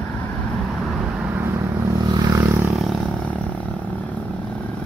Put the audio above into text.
(no speech)